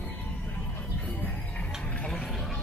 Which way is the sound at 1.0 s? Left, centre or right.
Left.